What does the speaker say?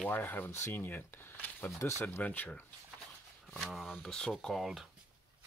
Why I haven't seen yet, but this adventure, the so-called